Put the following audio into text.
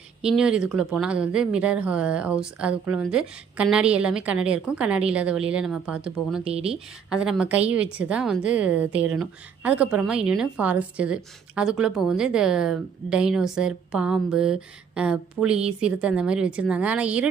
இன்னொரு இதுக்குள்ளே போனோம். அது வந்து மிரர் ஹவுஸ். அதுக்குள்ளே வந்து கண்ணாடி எல்லாமே கண்ணாடியாக இருக்கும். கண்ணாடி இல்லாத வழியில் நம்ம பார்த்து போகணும் தேடி. அதை நம்ம கை வச்சு தான் வந்து தேடணும். அதுக்கப்புறமா இன்னொன்று ஃபாரஸ்ட் இது. அதுக்குள்ளே போகும்போது இந்த டைனோசர், பாம்பு, புலி, சிறுத்தை அந்த மாதிரி வச்சுருந்தாங்க. ஆனால்.